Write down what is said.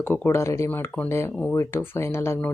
ಕೂಡ ರೆಡಿ ಮಾಡಿಕೊಂಡೆ, ಹೂವಿಟ್ಟು ಫೈನಲಾಗಿ ನೋಡಿ.